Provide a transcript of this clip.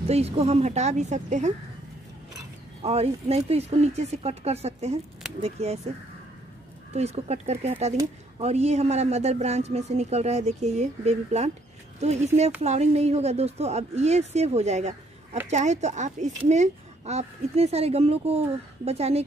तो इसको हम हटा भी सकते हैं और नहीं तो इसको नीचे से कट कर सकते हैं। देखिए ऐसे, तो इसको कट करके हटा देंगे। और ये हमारा मदर ब्रांच में से निकल रहा है, देखिए ये बेबी प्लांट। तो इसमें फ्लावरिंग नहीं होगा दोस्तों, अब ये सेव हो जाएगा। अब चाहे तो आप इसमें आप इतने सारे गमलों को बचाने।